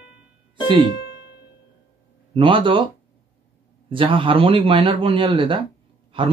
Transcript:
C᱾ ᱱᱚᱣᱟ ᱫᱚ ᱡᱟᱦᱟᱸ ᱦᱟᱨᱢᱳᱱᱤᱠ ᱢᱟᱭᱱᱟᱨ ᱵᱚᱱ ᱧᱮᱞ ᱞᱮᱫᱟ,